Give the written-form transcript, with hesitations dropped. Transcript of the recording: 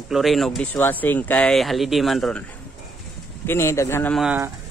Chlorine og dishwashing kay holiday man ron. Kini daghan ng mga.